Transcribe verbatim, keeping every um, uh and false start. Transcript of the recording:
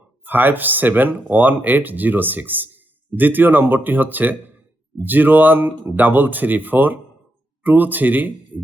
five seven one eight zero six. দ্বিতীয় নম্বরটি হচ্ছে zero one double three four two three.